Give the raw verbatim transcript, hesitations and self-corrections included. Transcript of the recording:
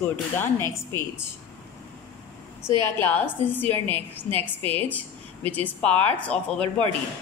Go to the next page. So yeah class, this is your next next page, which is parts of our body.